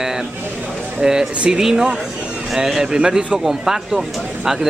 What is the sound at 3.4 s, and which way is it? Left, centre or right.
Speech, centre.